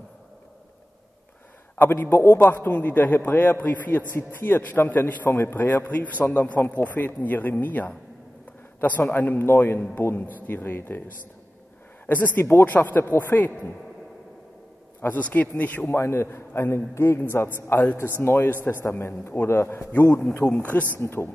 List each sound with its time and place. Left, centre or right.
1.8 s a man's voice: left
12.1 s a man's voice: left
15.0 s a man's voice: left
20.5 s a man's voice: left
21.0 s a man's voice: left